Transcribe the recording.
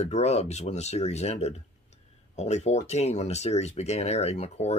Drugs when the series ended. Only 14 when the series began airing, McCoy